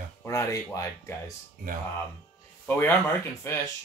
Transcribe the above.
We're not 8 wide guys. No. But we are marking fish.